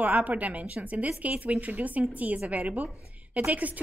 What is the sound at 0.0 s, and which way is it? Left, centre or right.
A woman's voice, right.